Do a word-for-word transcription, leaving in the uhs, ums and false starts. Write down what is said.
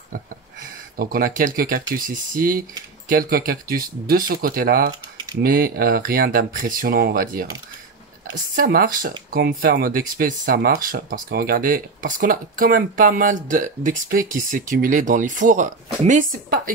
Donc on a quelques cactus ici, quelques cactus de ce côté-là, mais euh, rien d'impressionnant, on va dire. Ça marche, comme ferme d'X P, ça marche, parce que regardez, parce qu'on a quand même pas mal d'X P qui s'est cumulé dans les fours, mais c'est pas